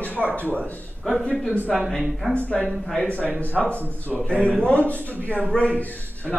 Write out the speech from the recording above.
His heart to us. Gott gibt uns dann einen ganz kleinen Teil seines Herzens zu And He erkennen. Wants to be embraced. Und